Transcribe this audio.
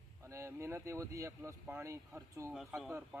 અને મહેનત એ વધી જાય, પ્લસ પાણી, ખર્ચો, ખાતર.